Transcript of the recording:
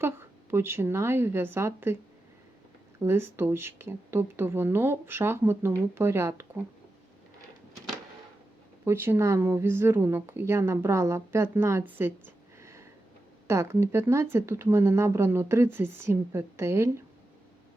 Починаю в'язати листочки, тобто воно в шахматному порядку. Починаємо візерунок. Я набрала 15, так, не 15, тут у мене набрано 37 петель.